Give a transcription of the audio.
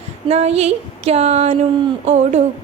നയിക്കാനും.